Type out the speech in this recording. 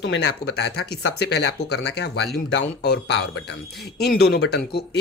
तो मैंने आपको बताया था कि सबसे पहले आपको करना क्या है, वॉल्यूम डाउन और पावर बटन, इन दोनों बटन को